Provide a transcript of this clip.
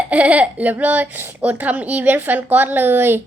เรียบร้อยอดทำอีเวนต์ฟันก๊อตเลย